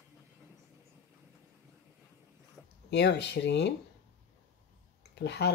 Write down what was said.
120 في الحرارة.